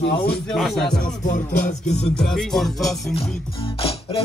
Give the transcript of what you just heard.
Auzi de unde? Transport, tras, că sunt transport, tras în vid.